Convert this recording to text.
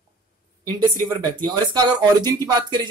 Indus river बहती है। और इसका अगर ओरिजिन की बात करी।